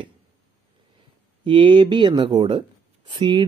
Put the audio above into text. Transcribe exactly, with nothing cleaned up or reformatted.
A B എന്ന code C.